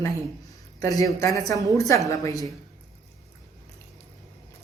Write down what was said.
नाही, तर जेवतानाचा मूड चांगला पाहिजे.